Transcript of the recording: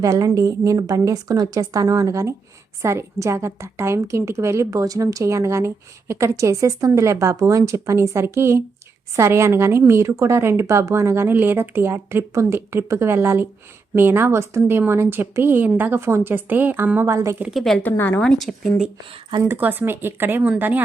వెళ్ళండి, నేను బండి వేసుకుని వచ్చేస్తాను అనగానే, సరే జాగ్రత్త, టైంకి ఇంటికి వెళ్ళి భోజనం చేయనగానే ఇక్కడ చేసేస్తుందిలే బాబు అని చెప్పనేసరికి సరే అనగానే మీరు కూడా రండి బాబు అనగానే, లేదత్తయ్య ట్రిప్ ఉంది, ట్రిప్కి వెళ్ళాలి, మీనా వస్తుందేమోనని చెప్పి ఇందాక ఫోన్ చేస్తే అమ్మ వాళ్ళ దగ్గరికి వెళ్తున్నాను అని చెప్పింది, అందుకోసమే ఇక్కడే ఉందని.